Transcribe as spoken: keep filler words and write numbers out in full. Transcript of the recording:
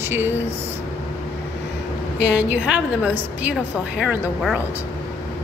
Shoes. And you have the most beautiful hair in the world.